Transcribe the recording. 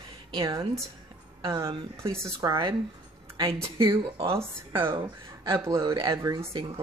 And please subscribe. I do also upload every single